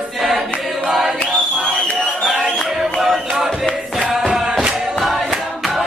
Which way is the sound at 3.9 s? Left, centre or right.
Centre.